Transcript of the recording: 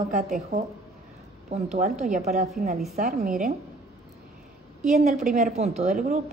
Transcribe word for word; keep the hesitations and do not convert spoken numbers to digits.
Acá tejo punto alto ya para finalizar, miren. Y en el primer punto del grupo.